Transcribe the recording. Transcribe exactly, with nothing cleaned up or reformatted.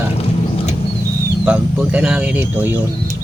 Pagpunta namin dito, yun.